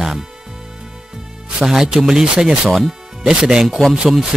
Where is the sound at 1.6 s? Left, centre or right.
Centre.